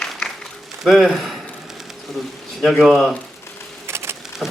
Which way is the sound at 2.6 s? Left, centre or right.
Centre.